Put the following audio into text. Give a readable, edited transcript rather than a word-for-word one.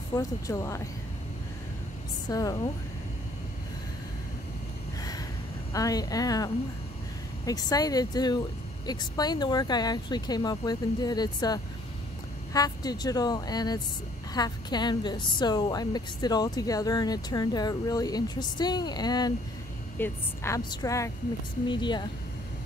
4th of July. So I am excited to explain the work I actually came up with and did. It's a half digital and it's half canvas, so I mixed it all together and it turned out really interesting, and it's abstract mixed media.